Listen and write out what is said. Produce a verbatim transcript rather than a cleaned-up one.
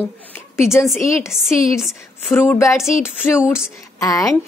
Pigeons eat seeds, fruit bats eat fruits and.